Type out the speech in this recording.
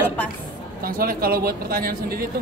Lepas. Kang Soleh, kalau buat pertanyaan sendiri itu.